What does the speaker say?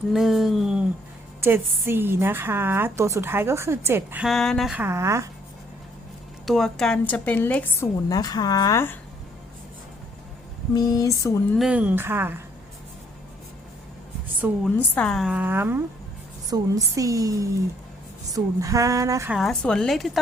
1 7 4 นะคะ ตัวสุดท้ายก็คือ 7 5 นะคะ ตัวกันจะเป็นเลข 0 นะคะ มี 01 ค่ะ 03 04 05 นะคะ ส่วนเลขที่